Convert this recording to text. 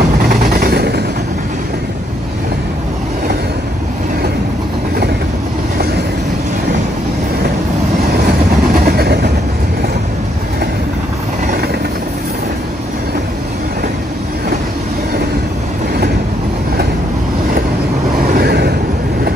(no speech)